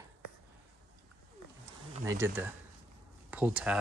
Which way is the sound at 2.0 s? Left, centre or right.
Centre.